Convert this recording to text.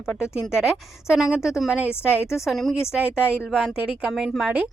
ಪಟ್ಟು ತಿಂತಾರೆ. ಸೊ ನನಗಂತೂ ತುಂಬಾ ಇಷ್ಟ ಆಯಿತು. ಸೊ ನಿಮ್ಗೆ ಇಷ್ಟ ಆಯಿತಾ ಇಲ್ವಾ ಅಂತೇಳಿ ಕಮೆಂಟ್ ಮಾಡಿ.